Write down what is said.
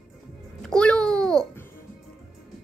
كلوا.